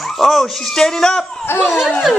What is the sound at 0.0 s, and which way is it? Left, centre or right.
Speech, centre.